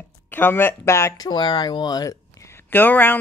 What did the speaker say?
Come it back to where I was. Go around.